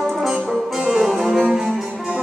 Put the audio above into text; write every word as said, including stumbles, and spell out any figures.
(no speech)